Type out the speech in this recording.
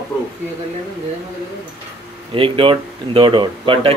एक डॉट दो डॉट पर टच।